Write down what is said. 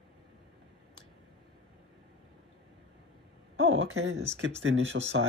Oh, okay, it skips the initial size.